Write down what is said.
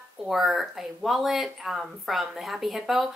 Or a wallet from the Happy Hippo.